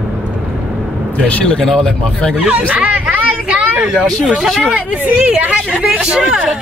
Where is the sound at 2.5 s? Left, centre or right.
Right.